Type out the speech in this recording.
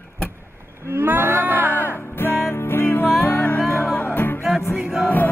Mama, zar si lagala kad si govorila?